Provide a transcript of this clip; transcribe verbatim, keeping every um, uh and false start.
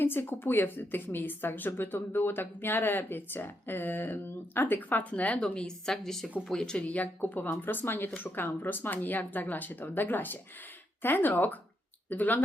Więcej kupuję w tych miejscach, żeby to było tak w miarę, wiecie, adekwatne do miejsca, gdzie się kupuje, czyli jak kupowałam w Rossmannie, to szukałam w Rossmannie, jak w Douglasie, to w Douglasie. Ten rok wygląda